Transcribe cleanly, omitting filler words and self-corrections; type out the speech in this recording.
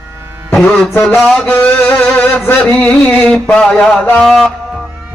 ठेच लागे जरी पायाला.